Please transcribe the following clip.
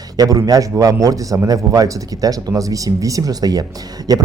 Я беру м'яч, вбиваю Мортіса, мене вбивають все-таки теж, тобто у нас 8-8 вже стає. Я